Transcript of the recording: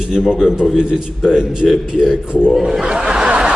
Nie mogłem powiedzieć, będzie piekło.